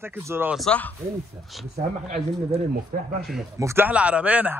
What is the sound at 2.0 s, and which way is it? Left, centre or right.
Speech, right.